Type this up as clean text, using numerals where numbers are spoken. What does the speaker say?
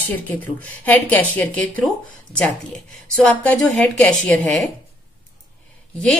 के through, head cashier के through जाती है। सो आपका जो हेड कैशियर है ये।